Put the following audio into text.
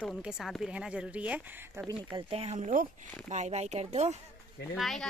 तो उनके साथ भी रहना ज़रूरी है। तो अभी निकलते हैं हम लोग, बाय बाय कर दो। बाय।